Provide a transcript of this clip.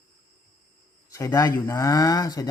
ใช้ได้อยู่นะใช้